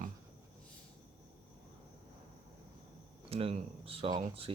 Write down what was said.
1 2 4